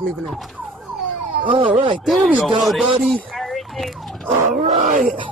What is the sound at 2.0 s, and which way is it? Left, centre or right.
Speech, centre.